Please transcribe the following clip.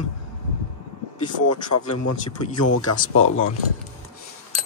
Before travelling, once you put your gas bottle on.